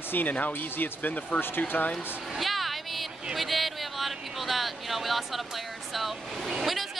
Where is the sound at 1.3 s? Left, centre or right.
Left.